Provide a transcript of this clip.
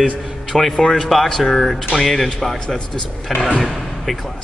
24-inch box or 28-inch box. That's just depending on your weight class.